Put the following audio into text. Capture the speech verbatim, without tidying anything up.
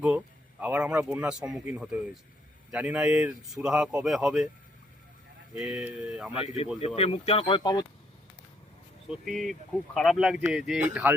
আবার আমরা বন্যার সম্মুখীন হতে হয়েছে। জানি না এর সুরাহা কবে হবে, এ আমরা কিছু বলতে পারবো না। মুক্তি আমরা কবে পাবো? সত্যি খুব খারাপ লাগছে যে এই ঢাল।